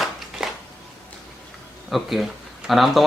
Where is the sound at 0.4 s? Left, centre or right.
Centre.